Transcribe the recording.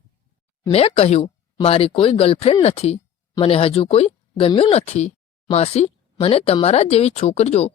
મેં કહ્યું, મારી કોઈ ગર્લફ્રેન્ડ નથી, મને હજુ કોઈ ગમ્યું નથી. માસી, મને તમારા જેવી છોકરીઓ.